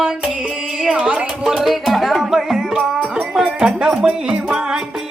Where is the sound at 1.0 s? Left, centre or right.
Right.